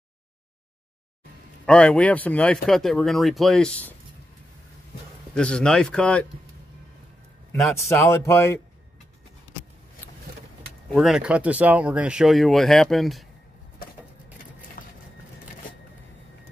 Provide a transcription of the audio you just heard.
All right, we have some knife cut that we're going to replace. This is knife cut, not solid pipe. We're going to cut this out and we're going to show you what happened.